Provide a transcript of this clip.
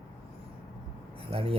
รายละเอียด